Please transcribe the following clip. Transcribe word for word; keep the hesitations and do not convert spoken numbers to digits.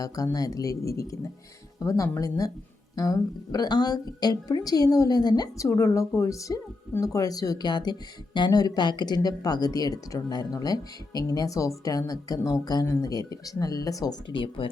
ഉണ്ടാക്കാമെന്നാണ് ഇതിൽ എഴുതിയിരിക്കുന്നത്. അപ്പോൾ നമ്മളിന്ന് എപ്പോഴും ചെയ്യുന്ന പോലെ തന്നെ ചൂടുവെള്ളമൊക്കെ ഒഴിച്ച് ഒന്ന് കുഴച്ച് നോക്കി. ആദ്യം ഞാനൊരു പാക്കറ്റിന്റെ പകുതി എടുത്തിട്ടുണ്ടായിരുന്നുള്ളേ, എങ്ങനെയാണ് സോഫ്റ്റാണെന്നൊക്കെ നോക്കാനെന്ന് കരുതി. പക്ഷെ നല്ല സോഫ്റ്റ് ഇടിയപ്പമായിരുന്നു.